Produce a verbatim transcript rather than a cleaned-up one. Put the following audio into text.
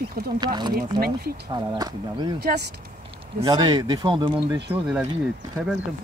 Retourne-toi, il est Regardez-moi ça. Magnifique. Ah là là, c'est merveilleux. Just the Regardez, des fois on demande des choses et la vie est très belle comme ça.